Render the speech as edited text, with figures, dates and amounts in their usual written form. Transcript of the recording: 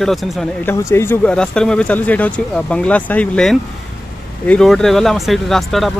ଅଛନ୍ତି ସେମାନେ। ଏଇଟା ହେଉଛି ଏଇ ଯେଉଁ ରାସ୍ତାରେ ମୁଁ ଏବେ ଚାଲୁଛି, ଏଇଟା ହେଉଛି ବଙ୍ଗଲା ସାହିବ ଲେନ୍। ଏଇ ରୋଡ଼ରେ ଗଲେ ଆମ ସେଇଠି ରାସ୍ତାଟା।